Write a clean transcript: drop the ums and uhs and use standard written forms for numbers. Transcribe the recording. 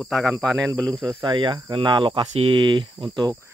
Putaran panen belum selesai ya, karena lokasi untuk